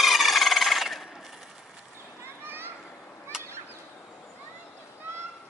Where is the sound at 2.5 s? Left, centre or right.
Right.